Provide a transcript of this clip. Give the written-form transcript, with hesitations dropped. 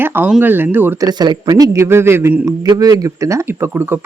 அவங்கலேருந்து ஒருத்தரை செலக்ட் பண்ணி give away gift தான் இப்போ கொடுக்க.